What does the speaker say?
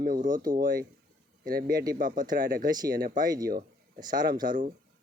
એવું રોતું હોય એને બે ટીપા પથરા હારે ઘસી અને પાઈ દો, સારામાં સારું.